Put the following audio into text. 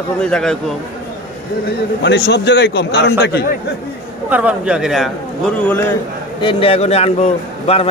কম, এই জায়গায় কম, মানে সব জায়গায় কম। কারণটা কি? বারবার গরু হলে ইন্ডিয়া করে আনবো।